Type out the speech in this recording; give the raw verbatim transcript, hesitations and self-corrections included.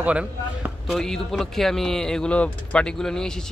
করেন। তো ঈদ উপলক্ষে আমি এগুলো বাটিকগুলো নিয়ে এসেছি।